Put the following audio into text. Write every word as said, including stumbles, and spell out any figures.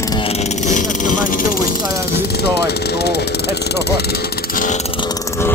Just have to make sure we stay over this side or that side.